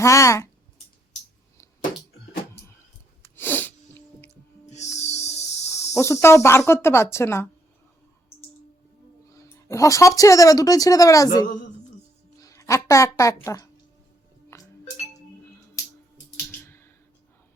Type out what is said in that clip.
হ্যাঁ, ওষুধটাও বার করতে পারছে না। সব ছেড়ে দেবে, দুটোই ছেড়ে দেবে রাজি। একটা একটা একটা।